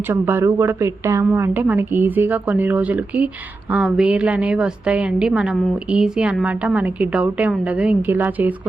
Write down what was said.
కొంచెం బరువు కూడా పెట్టాము అంటే మనకి ఈజీగా కొన్ని రోజులకి వేర్లు అనేవి వస్తాయండి. మనము ఈజీ అనమాట, మనకి డౌటే ఉండదు. ఇంక ఇలా చేసుకుని.